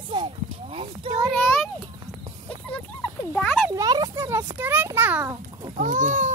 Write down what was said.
Restaurant. It's looking like a garden. Where is the restaurant now? Oh.